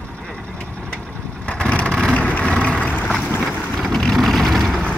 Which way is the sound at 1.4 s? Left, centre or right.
Centre.